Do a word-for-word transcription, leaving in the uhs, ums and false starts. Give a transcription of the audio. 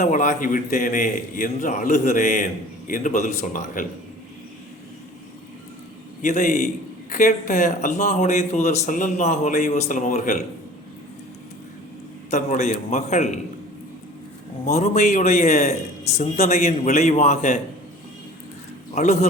இழந்தவளாகி விட்டேனே என்று அழுகிறேன் என்று பதில் சொன்னார்கள். இதை கேட்ட அல்லாஹுடைய தூதர் ஸல்லல்லாஹு அலைஹி வஸல்லம் அவர்கள் தன்னுடைய மகள் மறுமையுடைய சிந்தனையின் விளைவாக அழுகிற.